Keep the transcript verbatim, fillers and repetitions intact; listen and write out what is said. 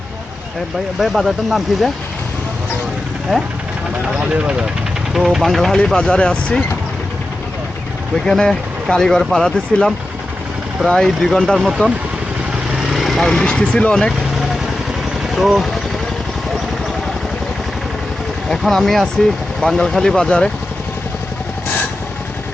ভাই ভাই বাজারটার নাম কি যে? হ্যাঁ, তো বাঙ্গালহালি বাজারে আসছি। ওইখানে কারিগর পাড়াতে ছিলাম প্রায় দুই ঘন্টার মতন, কারণ বৃষ্টি ছিল অনেক। তো এখন আমি আছি বাঙ্গালখালী বাজারে।